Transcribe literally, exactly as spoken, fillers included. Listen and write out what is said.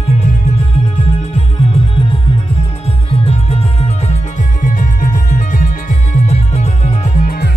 (no speech)